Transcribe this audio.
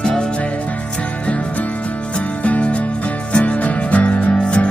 All afternoon.